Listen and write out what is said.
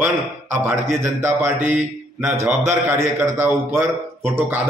પણ આ ભારતીય જનતા પાર્ટીના જવાબદાર કાર્યકર્તાઓ ઉપર ખોટો કાદવ.